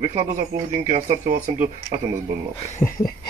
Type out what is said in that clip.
Vychladlo za půl hodinky, nastartoval jsem to a to zblbnulo.